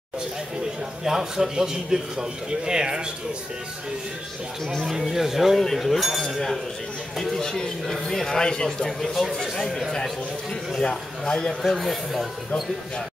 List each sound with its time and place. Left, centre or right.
1.0 s a man's voice: centre
5.0 s speech: centre
6.1 s speech: centre
10.8 s speech: centre